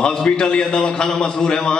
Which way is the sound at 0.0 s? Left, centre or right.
Centre.